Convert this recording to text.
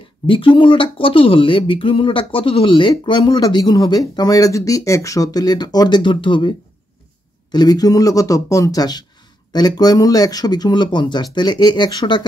বিক্রয় মূল্যটা কত ধরলে, বিক্রয় মূল্যটা কত ধরলে ক্রয় মূল্যটা দ্বিগুণ হবে? তার মানে এটা যদি 100, তাহলে এটা অর্ধেক ধরতে হবে। তাহলে বিক্রয় মূল্য কত? 50। তাহলে ক্রয় মূল্য 100, বিক্রয় মূল্য 50। তাহলে এই 100 টাকা।